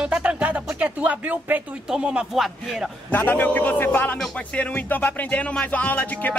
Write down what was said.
Não tá trancada porque tu abriu o peito e tomou uma voadeira. Nada a ver o que você fala, meu parceiro, então vai aprendendo mais uma aula de quebrar.